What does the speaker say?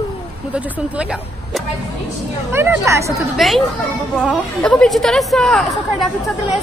Mudou de assunto legal. Oi, Natasha, tudo bem? Tudo bom. Eu vou pedir toda a sua cardápio de sobremesa.